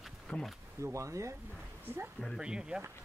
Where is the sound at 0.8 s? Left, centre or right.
Right.